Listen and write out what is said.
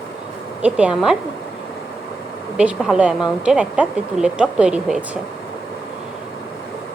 এতে আমার বেশ ভালো অ্যামাউন্টের একটা তেঁতুলের টক তৈরি হয়েছে।